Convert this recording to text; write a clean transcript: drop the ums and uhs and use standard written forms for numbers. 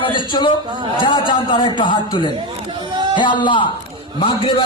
বাংলাদেশ চলো, যারা চান তারা একটু হাত তুলেন। হে আল্লাহ, মাগরিব।